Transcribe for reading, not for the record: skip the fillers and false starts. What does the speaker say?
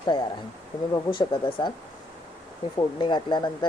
तयार आहे. तुम्ही बघू शकत असाल, मी फोडणी घातल्यानंतर.